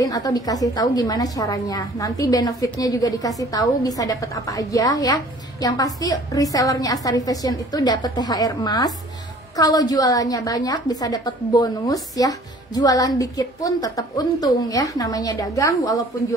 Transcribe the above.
Atau dikasih tahu gimana caranya. Nanti benefitnya juga dikasih tahu bisa dapat apa aja ya. Yang pasti resellernya Astari Fashion itu dapat THR emas. Kalau jualannya banyak bisa dapat bonus ya. Jualan dikit pun tetap untung ya. Namanya dagang, walaupun